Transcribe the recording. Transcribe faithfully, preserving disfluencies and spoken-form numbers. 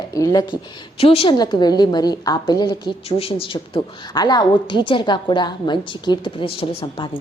ఇళ్ళకి ట్యూషన్లకు వెళ్ళి మరి ఆ పిల్లలకి ట్యూషన్స్ చెప్తూ అలా ఓ టీచర్గా కూడా మంచి కీర్తి ప్రతిష్టలు సంపాదించారు.